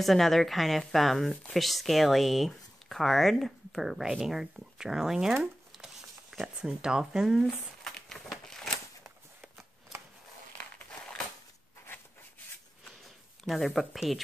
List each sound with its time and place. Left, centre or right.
0.0 s speech: centre
5.4 s a sound: centre
6.4 s speech: centre
8.2 s a sound: centre
10.6 s walk: left
13.4 s speech: centre